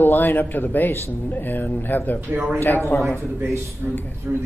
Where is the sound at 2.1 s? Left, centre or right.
Right.